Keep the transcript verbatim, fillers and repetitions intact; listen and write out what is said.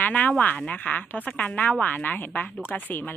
หน้าหวานนะคะ ทศกัณฐ์หน้าหวานนะ เห็นปะดูกระสีมา